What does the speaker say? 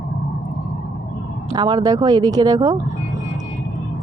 আবার দেখো এদিকে দেখো।